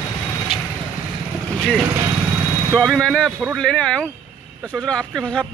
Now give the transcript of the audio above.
जी। तो अभी मैंने फ्रूट लेने आया हूँ, तो सोच रहा हूँ आपके साथ।